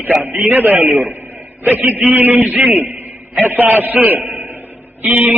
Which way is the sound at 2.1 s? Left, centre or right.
Right.